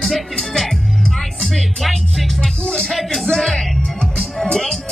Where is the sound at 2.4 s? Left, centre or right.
Centre.